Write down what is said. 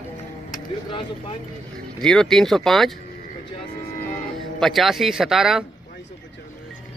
0305 85 17।